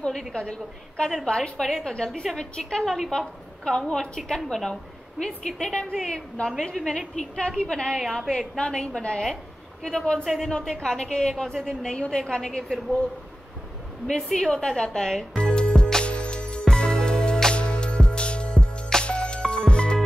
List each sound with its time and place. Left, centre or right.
0.3 s a woman's voice: centre
5.2 s a woman's voice: centre
14.0 s music: centre